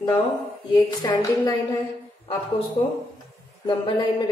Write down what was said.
Now ये एक standing line है, आपको उसको नंबर लाइन में।